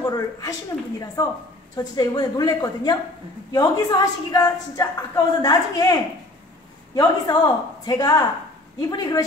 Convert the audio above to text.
거를 하시는 분이라서 저 진짜 이번에 놀랬거든요. 여기서 하시기가 진짜 아까워서 나중에 여기서 제가 이분이 그러시.